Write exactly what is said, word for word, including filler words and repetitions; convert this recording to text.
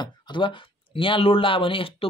अथवा यहाँ लोड लाग्यो भने यस्तो।